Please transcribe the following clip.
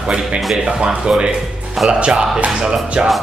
Poi dipende da quanto le allacciate, disallacciate.